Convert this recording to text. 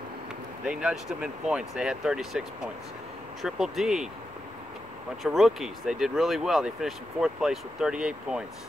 They nudged them in points. They had 36 points. Triple D, bunch of rookies. They did really well. They finished in fourth place with 38 points.